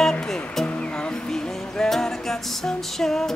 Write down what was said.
Happy, I'm feeling glad I got sunshine.